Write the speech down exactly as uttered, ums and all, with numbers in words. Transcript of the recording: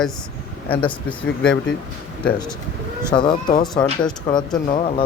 And specific gravity test. সাধারণত soil test করার জন্য আলাদা।